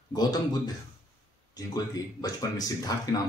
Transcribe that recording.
गौतम बुद्ध, जिनको कि बचपन में सिद्धार्थ के नाम।